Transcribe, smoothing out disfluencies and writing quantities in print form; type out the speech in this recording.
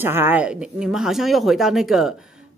小孩，你们好像又回到那个。